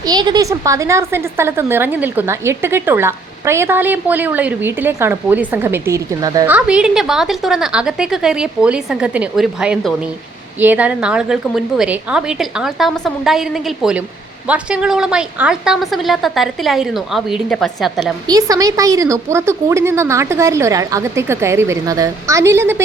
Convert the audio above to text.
ഏകദേശം 16 സെന്റ് സ്ഥലത്ത് നിറഞ്ഞു നിൽക്കുന്ന എട്ടുകെട്ടുള്ള പ്രേതാലയം പോലെയുള്ള ഒരു വീട്ടിലേക്കാണ് പോലീസ് സംഘം എത്തിയിരിക്കുന്നത്. ആ വീടിന്റെ വാതിൽ തുറന്ന് അകത്തേക്ക് കയറിയ പോലീസ് സംഘത്തിന് ഒരു ഭയം തോന്നി. ഏതാനും നാളുകൾക്ക് മുൻപ് വരെ ആ വീട്ടിൽ ആൾതാമസം ഉണ്ടായിരുന്നെങ്കിൽ പോലും വർഷങ്ങളോളമായി ആൾതാമസമില്ലാത്ത തരത്തിലായിരുന്നു ആ വീടിന്റെ പശ്ചാത്തലം. ഈ സമയത്തായിരുന്നു പുറത്തു കൂടി നിന്ന നാട്ടുകാരിൽ ഒരാൾ അകത്തേക്ക് കയറി വരുന്നത്. അനിൽ എന്ന.